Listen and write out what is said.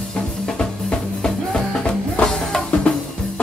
(no speech)